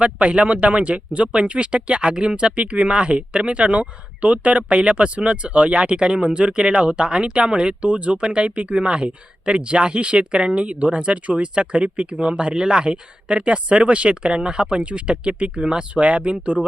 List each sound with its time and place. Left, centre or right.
0.0 s speech: right
16.0 s speech: right